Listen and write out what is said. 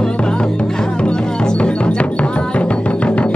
बाबु कहाँबाट सुन्न।